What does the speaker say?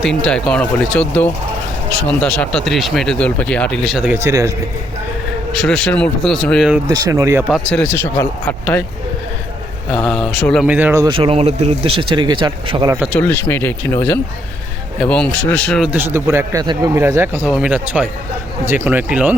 3টায় কর্ণফুলী 14, সন্ধ্যা 7টা 30 মিনিটে দোয়েল পাখি 8 ইলিশা থেকে ছেড়ে আসবে। সুরেশ্বর মূল নড়িয়ার উদ্দেশ্যে নড়িয়া 5 ছেড়েছে সকাল 8টায়। শৌলা মেধার অথবা শৌলা মলদ্বীর উদ্দেশ্যে ছেড়ে গেছে সকাল 8টা 40 মিনিটে একটি নৌযান। এবং সুরেশ্বরের উদ্দেশ্যে দুপুর 1টায় থাকবে মিরাজ 1 অথবা মিরাজ 6, যে কোনো একটি লঞ্চ।